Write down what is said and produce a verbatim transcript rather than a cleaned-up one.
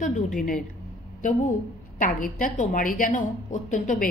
তো দুদিনের, তবু তাগিদটা তোমারই যেন অত্যন্ত।